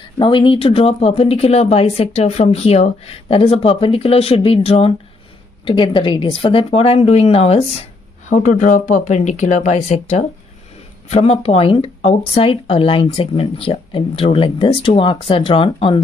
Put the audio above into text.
Now we need to draw perpendicular bisector from here. That is, a perpendicular should be drawn to get the radius. For that, what I'm doing now is how to draw a perpendicular bisector from a point outside a line segment. Here I drew like this. Two arcs are drawn on